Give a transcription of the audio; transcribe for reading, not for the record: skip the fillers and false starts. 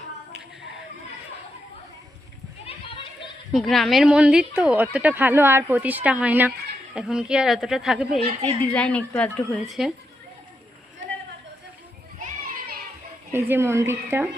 গ্রামের মন্দির তো অতটা ভালো আর প্রতিষ্ঠা হয় না, এখন কি আর অতটা থাকবে। এই যে ডিজাইন একটু আধটু হয়েছে। এই যে মন্দিরটা।